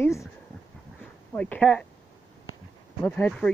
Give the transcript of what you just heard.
My cat. I've had for